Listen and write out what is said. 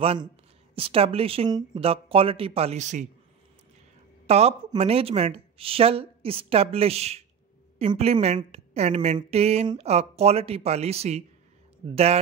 1. Establishing the quality policy. Top management shall establish, implement and maintain a quality policy that